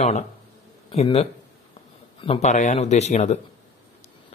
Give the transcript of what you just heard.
ആണ് ഇന്ന് നാം പറയാൻ ഉദ്ദേശിക്കുന്നത്.